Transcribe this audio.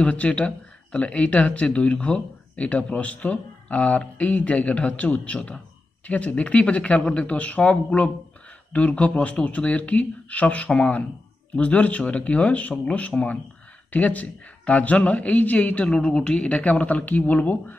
হচ্ছে এটা, তাহলে এইটা হচ্ছে দৈর্ঘ্য, এটা প্রস্থ, আর এই জায়গাটা হচ্ছে উচ্চতা। ঠিক আছে, দেখতেই পাচ্ছি, খেয়াল করে দেখতে পাচ্ছ সবগুলো দৈর্ঘ্য, প্রস্থ, উচ্চতা এর কি সব সমান, বুঝতে পেরেছো? এটা কি হয়, সবগুলো সমান। ঠিক আছে, তার জন্য এই যে এইটা লুডো গুটি, এটাকে আমরা তাহলে কি বলবো?